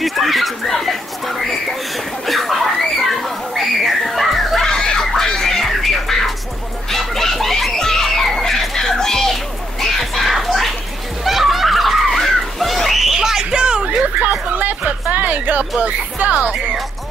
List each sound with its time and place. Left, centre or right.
0.0 s a sound: centre
4.6 s music: centre
6.9 s chicken: centre
9.3 s children playing: centre
11.2 s a sound: centre; by 13.8 s right
14.8 s music: right
15.8 s speech: right